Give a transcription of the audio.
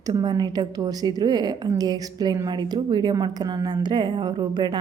ತುಂಬ ನೀಟಾಗಿ ತೋರಿಸಿದ್ರು, ಹಂಗೆ ಎಕ್ಸ್ಪ್ಲೈನ್ ಮಾಡಿದರು. ವೀಡಿಯೋ ಮಾಡ್ಕೊಳೋಣ ಅಂದರೆ ಅವರು ಬೇಡ.